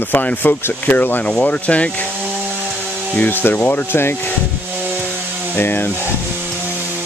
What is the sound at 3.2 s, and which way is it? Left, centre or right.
Speech, left.